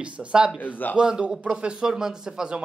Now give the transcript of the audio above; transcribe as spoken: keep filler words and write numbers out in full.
Sabe? Exato. Quando o professor manda você fazer uma